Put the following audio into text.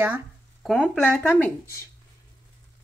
Completamente.